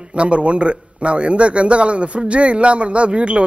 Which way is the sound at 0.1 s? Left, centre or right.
Right.